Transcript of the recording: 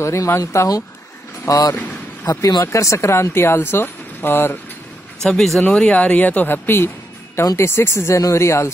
Sorry मांगता हूँ। और हैप्पी मकर संक्रांति आल्सो। और 26 जनवरी आ रही है तो हैप्पी 26 जनवरी आल्सो।